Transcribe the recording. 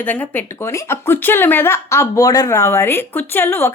విధంగా పెట్టుకొని ఆ కుచ్చెళ్ళ మీద ఆ బోర్డర్ రావాలి. కుచ్చెళ్ళు.